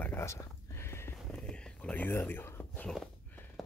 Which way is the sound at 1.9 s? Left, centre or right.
Left.